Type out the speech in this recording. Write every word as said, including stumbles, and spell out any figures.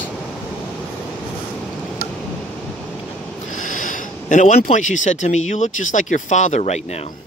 And at one point she said to me, "You look just like your father right now."